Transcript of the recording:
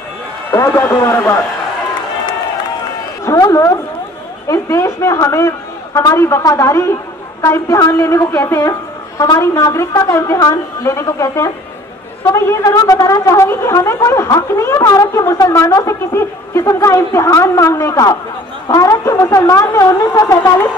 बहुत बहुत मुबारकबाद। जो लोग इस देश में हमें हमारी वफादारी का इम्तिहान लेने को कहते हैं, हमारी नागरिकता का इम्तिहान लेने को कहते हैं, तो मैं ये जरूर बताना चाहूंगी कि हमें कोई हक नहीं है भारत के मुसलमानों से किसी किस्म का इम्तिहान मांगने का। भारत के मुसलमान ने 1947।